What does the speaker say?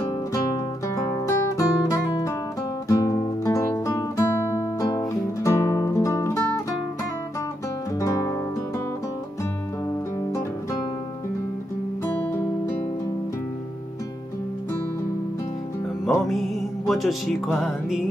莫名我就喜欢你。